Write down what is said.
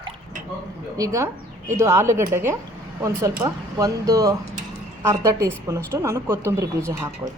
ಈಗ ಇದು ಆಲೂಗಡ್ಡೆಗೆ ಒಂದು ಸ್ವಲ್ಪ ಒಂದು ಅರ್ಧ ಟೀ ಸ್ಪೂನಷ್ಟು ನಾನು ಕೊತ್ತಂಬರಿ ಬೀಜ ಹಾಕ್ಕೊಳ್ತೀನಿ.